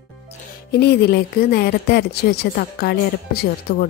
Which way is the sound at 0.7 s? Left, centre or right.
Left.